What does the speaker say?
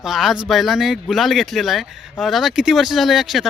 आज बैलाने गुलाल घेतलेला आहे. दादा, किती वर्ष झालं या क्षेत्रात?